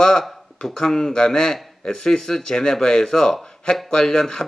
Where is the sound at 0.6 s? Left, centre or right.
Centre.